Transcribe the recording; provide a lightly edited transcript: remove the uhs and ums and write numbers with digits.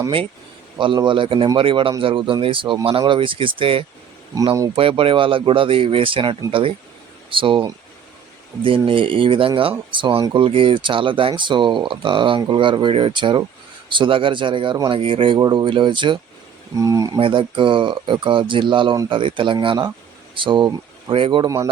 నమ్మి వాళ్ళు వాళ్ళ యొక్క నెంబర్ ఇవ్వడం జరుగుతుంది. సో మనం కూడా విసిగిస్తే మనం ఉపయోగపడే వాళ్ళకు కూడా అది వేస్ట్ అయినట్టు ఉంటుంది. సో దీన్ని ఈ విధంగా, సో అంకుల్కి చాలా thanks. So uncle గారు వీడియో ఇచ్చారు. సుధాకర్ చారి గారు మనకి రేగోడు విలేజ్, మెదక్ యొక్క జిల్లాలో ఉంటుంది, తెలంగాణ. సో రేగోడు మండలం.